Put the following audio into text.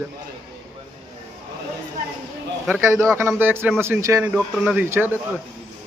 સરકારી દવાખાનામાં તો x ray machine છે નહીં, ડૉક્ટર નથી. છે ડૉક્ટર?